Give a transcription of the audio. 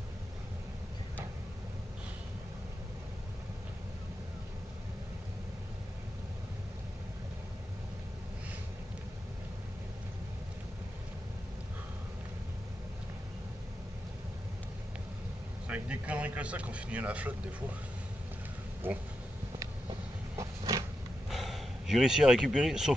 C'est avec des conneries comme ça qu'on finit la flotte des fois. Bon. J'ai réussi à récupérer, sauf